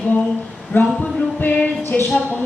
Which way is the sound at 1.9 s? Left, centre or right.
Left.